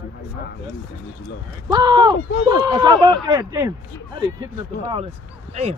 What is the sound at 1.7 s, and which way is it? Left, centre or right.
A man's voice, centre.